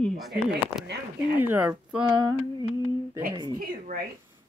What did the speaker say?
These I didn't open them yet. These are funny days. Takes two, right?